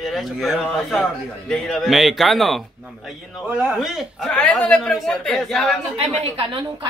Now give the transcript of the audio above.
Mexicano. Allí no. Hola. Uy, a él no le pregunte. Ya vemos. El mexicano nunca.